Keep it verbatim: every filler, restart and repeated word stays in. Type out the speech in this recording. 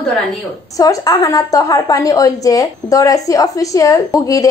দরানি। Source আহানাত হারপানি oil যে দরাসি official উগিরে।